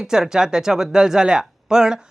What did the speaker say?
चर्चा त्याच्याबद्दल झाल्या, पण.